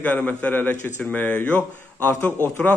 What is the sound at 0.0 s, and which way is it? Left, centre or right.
A man's voice, left.